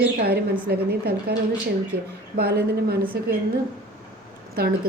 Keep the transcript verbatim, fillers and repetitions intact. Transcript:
ഒരു കാര്യം മനസ്സിലാക്കുക, നീ തൽക്കാലം ഒന്ന് ക്ഷമിക്കുക. ബാലേന്ദ്രന്റെ മനസ്സൊക്കെ ഒന്ന് തണുക്ക്.